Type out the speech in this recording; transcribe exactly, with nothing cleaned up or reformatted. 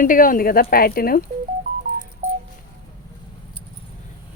గా ఉంది కదా ప్యాటర్న్.